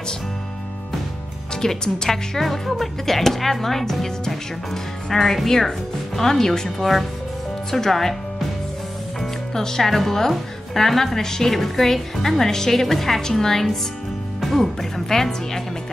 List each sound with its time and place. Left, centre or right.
1.5 s a woman's voice: left
9.2 s music: centre
9.8 s a woman's voice: centre